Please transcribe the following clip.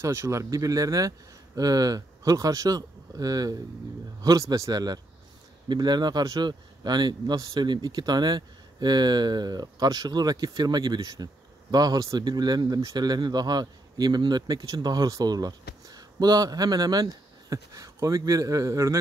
Çalışırlar. Birbirlerine karşı hırs beslerler. Birbirlerine karşı, yani nasıl söyleyeyim, iki tane karşılıklı rakip firma gibi düşünün. Daha hırslı, birbirlerinin müşterilerini daha iyi memnun etmek için daha hırslı olurlar. Bu da hemen hemen komik bir örnek.